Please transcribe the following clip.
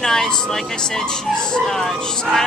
Nice. Like I said, she's kind